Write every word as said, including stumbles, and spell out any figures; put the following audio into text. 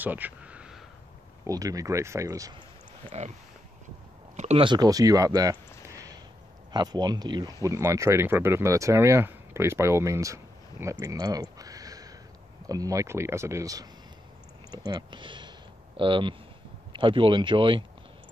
Such will do me great favours. Um, unless, of course, you out there have one that you wouldn't mind trading for a bit of Militaria, please, by all means, let me know. Unlikely as it is. But yeah. Um, hope you all enjoy.